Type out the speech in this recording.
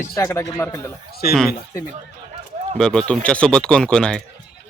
टाकटाकीत मार खाल्लेला सेमीला. बरोबर. तुमच्यासोबत कोण कोण आहे?